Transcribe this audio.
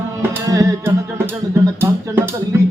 ಜನ ಜನ ಜನ ಜನ ಕಾಂಚನದಲ್ಲಿ.